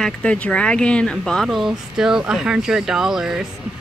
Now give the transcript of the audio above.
The dragon bottle still $100.